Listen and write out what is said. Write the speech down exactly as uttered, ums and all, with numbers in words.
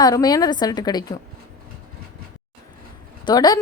அருமையான ரிசல்ட் கிடைக்கும். தொடர்ந்து.